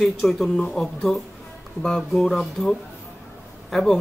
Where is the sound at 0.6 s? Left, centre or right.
Centre.